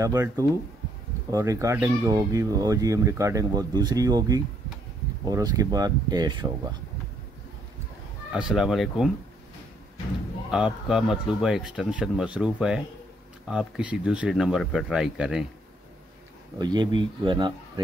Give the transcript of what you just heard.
22 और रिकॉर्डिंग जो होगी OGM recording वो दूसरी होगी और उसके बाद ऐश होगा। अस्सलाम वालेकुम, आपका मतलूबा एक्सटेंशन मसरूफ़ है, आप किसी दूसरे नंबर पर ट्राई करें। और ये भी जो है ना।